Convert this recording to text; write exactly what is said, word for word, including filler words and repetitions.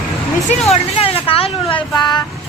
Machine ஓடுதுல, அதில் காதில் விழுவாதுப்பா.